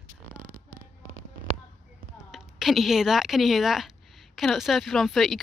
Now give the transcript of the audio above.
Can you hear that? Can you hear that? Cannot serve people on foot. You